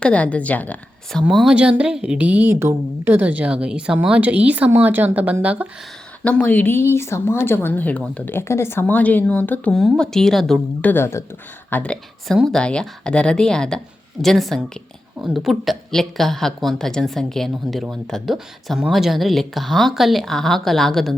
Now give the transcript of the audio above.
ಚಿಕ್ಕದಾದ ಜಾಗ. ಸಮಾಜ ಅಂದರೆ ಇಡೀ ದೊಡ್ಡದ ಜಾಗ. ಈ ಸಮಾಜ ಅಂತ ಬಂದಾಗ ನಮ್ಮ ಇಡೀ ಸಮಾಜವನ್ನು ಹೇಳುವಂಥದ್ದು. ಯಾಕಂದರೆ ಸಮಾಜ ಎನ್ನುವಂಥದ್ದು ತುಂಬ ತೀರಾ ದೊಡ್ಡದಾದದ್ದು. ಆದರೆ ಸಮುದಾಯ ಅದರದೇ ಆದ ಜನಸಂಖ್ಯೆ, ಒಂದು ಪುಟ್ಟ ಲೆಕ್ಕ ಹಾಕುವಂಥ ಜನಸಂಖ್ಯೆಯನ್ನು ಹೊಂದಿರುವಂಥದ್ದು. ಸಮಾಜ ಅಂದರೆ ಲೆಕ್ಕ ಹಾಕಲಾಗದಂಥ.